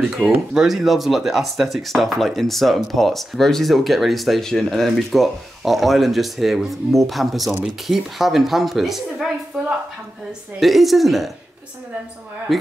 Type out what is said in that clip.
Really cool. Rosie loves all the aesthetic stuff in certain parts. Rosie's little get ready station, and then we've got our island just here with more Pampers on. We keep having Pampers. This is a very full up Pampers thing. It is, isn't it? Put some of them somewhere else. We